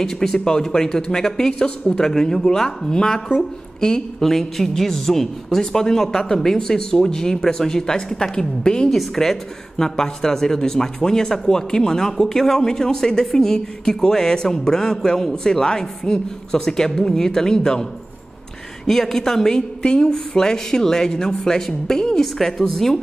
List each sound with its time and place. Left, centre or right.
0.0 s speech: centre
8.9 s speech: centre
18.9 s speech: centre